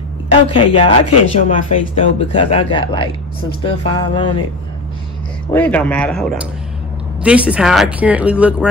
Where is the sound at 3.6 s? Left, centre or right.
Centre.